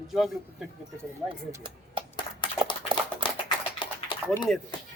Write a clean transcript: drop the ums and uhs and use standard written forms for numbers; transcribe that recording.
ನಿಜವಾಗ್ಲೂ ಕೃತಜ್ಞತೆಗಳನ್ನು ಹೇಳಬೇಕು. ಒಂದನೇದು.